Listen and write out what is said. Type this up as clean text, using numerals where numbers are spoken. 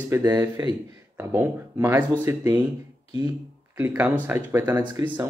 PDF aí, tá bom? Mas você tem que clicar no site que vai estar na descrição.